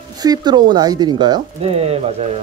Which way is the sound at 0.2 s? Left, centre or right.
Centre.